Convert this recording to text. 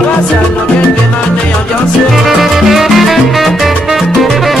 Pasa no bien que mane ambiance.